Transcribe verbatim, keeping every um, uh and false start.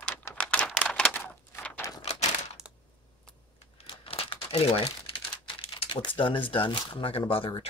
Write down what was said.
Anyway, what's done is done. I'm not gonna bother returning.